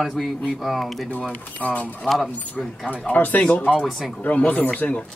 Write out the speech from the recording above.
We've been doing a lot of them really kind of are single. Always single. Most of them are single.